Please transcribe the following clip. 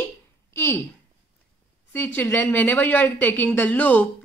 E. See children, whenever you are taking the loop,